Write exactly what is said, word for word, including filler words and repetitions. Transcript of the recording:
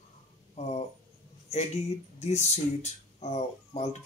uh, edit this sheet uh, multiple.